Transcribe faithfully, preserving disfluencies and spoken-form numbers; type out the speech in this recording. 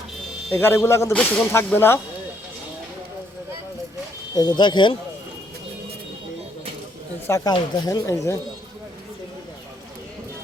এই গাড়িগুলো কিন্তু বেশিক্ষণ থাকবে না। এই যে দেখেন, এই চাকা দেখেন, এই যে।